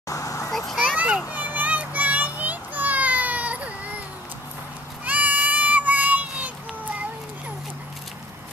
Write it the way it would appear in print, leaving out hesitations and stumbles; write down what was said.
What happened?